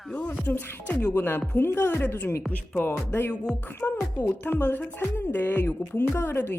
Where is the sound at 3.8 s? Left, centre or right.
Left.